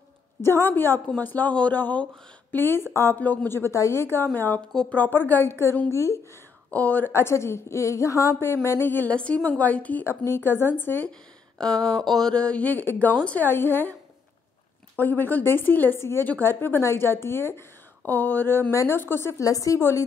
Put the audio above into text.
जहाँ भी आपको मसला हो रहा हो प्लीज़ आप लोग मुझे बताइएगा, मैं आपको प्रॉपर गाइड करूँगी। और अच्छा जी, यहाँ पे मैंने ये लस्सी मंगवाई थी अपनी कज़न से, और ये एक गांव से आई है और ये बिल्कुल देसी लस्सी है जो घर पे बनाई जाती है। और मैंने उसको सिर्फ लस्सी बोली।